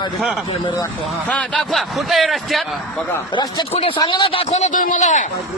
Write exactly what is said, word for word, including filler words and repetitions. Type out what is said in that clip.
हा. कॅमेरा दाखवा. हा, दाखवा, कुठे आहे रस्त्यात? बघा. रस्त्यात कुठे सांगा ना, दाखवा ना तुम्ही मला.